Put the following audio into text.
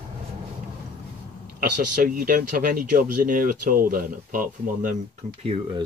I said, so you don't have any jobs in here at all then, apart from on them computers?